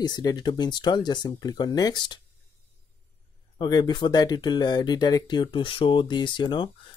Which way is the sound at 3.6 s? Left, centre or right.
Centre.